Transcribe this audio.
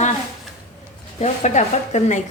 જો ફટાફટ કરી નાખ્યું.